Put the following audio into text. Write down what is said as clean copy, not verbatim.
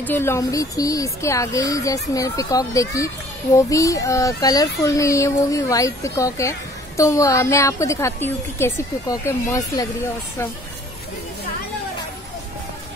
जो लोमड़ी थी इसके आगे ही जस्ट मैंने पिकॉक देखी, वो भी कलरफुल नहीं है, वो भी वाइट पिकॉक है। तो मैं आपको दिखाती हूँ कि कैसी पिकॉक है, मस्त लग रही है, ऑसम।